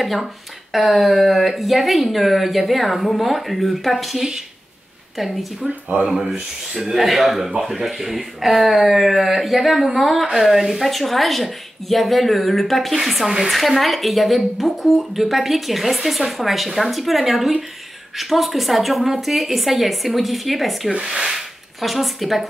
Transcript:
Bien. Il y avait un moment, le papier. T'as le nez qui coule? Ah non mais c'est désagréable de voir quelqu'un qui renifle. Il y avait un moment, les pâturages, il y avait le papier qui s'enlevait très mal et il y avait beaucoup de papier qui restait sur le fromage. C'était un petit peu la merdouille. Je pense que ça a dû remonter et ça y est, c'est modifié parce que franchement, c'était pas cool.